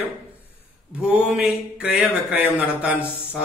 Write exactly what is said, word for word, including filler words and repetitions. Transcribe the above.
ഭൂമി ക്രയവിക്രയം നടത്താൻ.